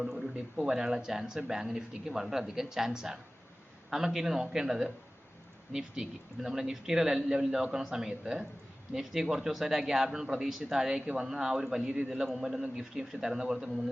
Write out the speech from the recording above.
ഒരു ഡിപ്പ് വരാനുള്ള chance bank നിഫ്റ്റിക്ക് വളരെയധികം ചാൻസാണ്. നമുക്കിനി നോക്കേണ്ടത് നിഫ്റ്റിക്ക്. ഇപ്പം നമ്മൾ നിഫ്റ്റിയുടെ ലെവലിൽ നോക്കുന്ന സമയത്ത് നിഫ്റ്റി കുറച്ച് ദിവസമായിട്ട് ആ ഗ്യാപ് ഡൗൺ പ്രതീക്ഷിച്ച് താഴേക്ക് വന്ന് ആ ഒരു വലിയ രീതിയിലുള്ള മൂവ്മെന്റ് ഒന്നും ഗിഫ്റ്റ് നിഫ്റ്റി തരുന്ന പോലത്തെ മൂവ്മെന്റ്.